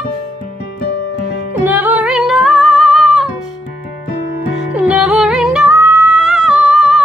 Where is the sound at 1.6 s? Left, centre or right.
Centre.